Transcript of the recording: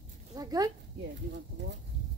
Is that good? Yeah, do you want the water?